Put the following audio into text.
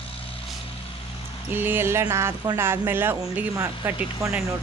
ಇಲ್ಲಿ ಎಲ್ಲ ನಾದ್ಕೊಂಡು ಆದ್ಮೇಲೆ ಉಂಡಿಗೆ ಕಟ್ಟಿಟ್ಕೊಂಡೆ ನೋಡ್ರಿ.